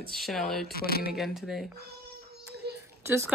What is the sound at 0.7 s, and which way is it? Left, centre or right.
Speech, left.